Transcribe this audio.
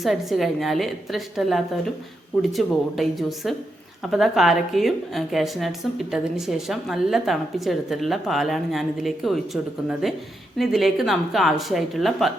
അടിച്ച് കഴിഞ്ഞാൽ എത്ര ഇഷ്ടമില്ലാത്തവരും കുടിച്ചു പോകും ഈ ജ്യൂസ്. അപ്പോൾ അതാ കാരക്കയും കാഷ്നട്ട്സും ഇട്ടതിന് ശേഷം നല്ല തണുപ്പിച്ചെടുത്തിട്ടുള്ള പാലാണ് ഞാനിതിലേക്ക് ഒഴിച്ചു കൊടുക്കുന്നത്. ഇനി ഇതിലേക്ക് നമുക്ക് ആവശ്യമായിട്ടുള്ള